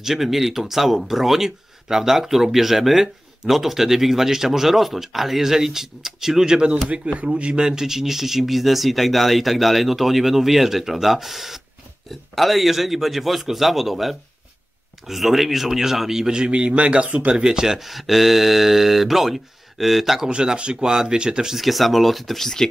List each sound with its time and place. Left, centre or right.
0.0 s speech: centre
7.2 s speech: right
7.6 s speech: centre
16.3 s speech: right
16.5 s a man's voice: right
17.4 s speech: right
17.7 s speech: centre
20.2 s speech: right
21.5 s speech: centre